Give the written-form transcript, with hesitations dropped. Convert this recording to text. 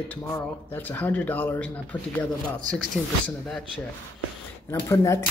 Tomorrow. That's $100, and I put together about 16% of that check. And I'm putting that